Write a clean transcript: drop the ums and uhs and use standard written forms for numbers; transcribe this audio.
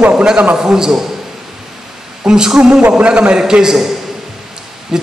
Hakunaga mafunzo. Kumshukuru Mungu hakunaga maelekezo.